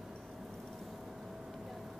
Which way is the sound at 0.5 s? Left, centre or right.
Centre.